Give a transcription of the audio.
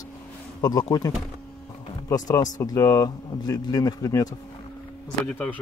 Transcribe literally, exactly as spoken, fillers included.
Подлокотник, пространство для длинных предметов. Сзади также.